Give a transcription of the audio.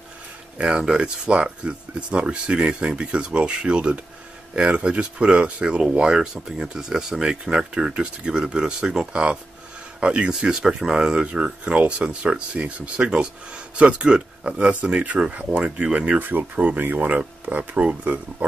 And it's flat because it's not receiving anything because it's well shielded. And if I just put a, say, a little wire or something into this SMA connector just to give it a bit of signal path, you can see the spectrum analyzer can all of a sudden start seeing some signals. So that's good. That's the nature of wanting to do a near field probing. You want to probe the